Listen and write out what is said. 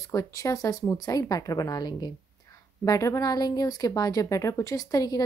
इसको अच्छा सा स्मूथ सा एक बैटर बना लेंगे। बैटर बना लेंगे। उसके बाद जब बैटर कुछ इस तरीके का।